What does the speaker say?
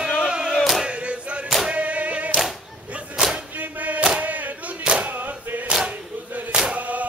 मेरे सर पे इस रंज में दुनिया से गुजर जा।